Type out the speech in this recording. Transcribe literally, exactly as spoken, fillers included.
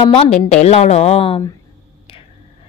Món đến để lo lo.